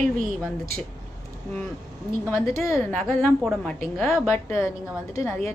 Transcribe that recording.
கேள்வி வந்துச்சு. நீங்கள் வந்துட்டு நகைலாம் போட மாட்டீங்க, பட் நீங்கள் வந்துட்டு நிறைய.